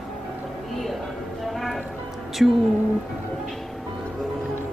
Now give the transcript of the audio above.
Tjoe.